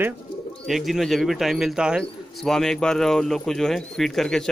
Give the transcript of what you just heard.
एक दिन में जब भी टाइम मिलता है, सुबह में एक बार लोग को जो है फीड करके।